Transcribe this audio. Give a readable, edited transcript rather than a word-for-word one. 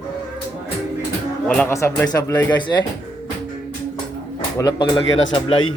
Walang kasablay-sablay guys eh. Walang paglagyan ng sablay.